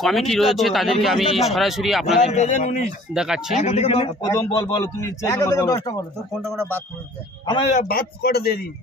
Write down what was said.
Committee রয়েছে তাদেরকে আমি সরাসরি আপনাদের দেখাচ্ছি। প্রথম বল বলো তুমি। আমার বাদ কটা দিয়ে দিই।